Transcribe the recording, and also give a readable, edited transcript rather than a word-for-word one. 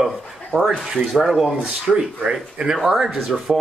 Of orange trees right along the street, right? And their oranges were falling.